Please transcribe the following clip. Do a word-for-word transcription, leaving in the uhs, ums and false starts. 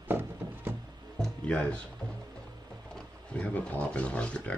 You guys, we have a pop in a heart protector.